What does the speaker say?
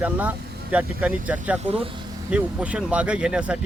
त्यांना त्या ठिकाणी चर्चा करून हे उपोषण मागं घेण्यासाठी.